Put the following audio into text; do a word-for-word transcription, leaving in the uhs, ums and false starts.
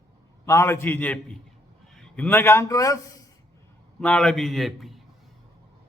നാളെ B J P. ഇന്ന് കോൺഗ്രസ്, നാളെ B J P.